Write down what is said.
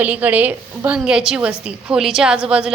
पलीकडे भंग्याची वस्ती. खोलीच्या आजूबाजूला.